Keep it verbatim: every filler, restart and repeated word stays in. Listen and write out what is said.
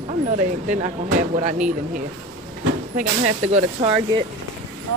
I know they, they're not gonna have what I need in here. I think I'm gonna have to go to Target.